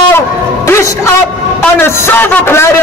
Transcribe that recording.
Dished up on a silver platter.